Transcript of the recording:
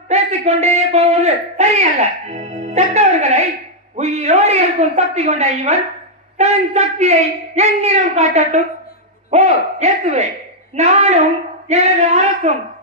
பேசிக்கொண்டே போவது சரியல்ல. செத்தவர்களை உயிரோடு இருக்கும் சக்தி கொண்ட இவன் தன் சக்தியை என்னிடம் காட்டட்டும். ஓ இயேசுவே, நானும் எனது அரசும்.